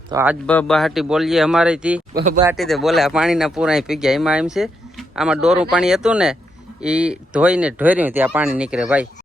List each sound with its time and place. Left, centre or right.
0.1 s speech: centre
2.1 s speech: right
2.4 s speech: centre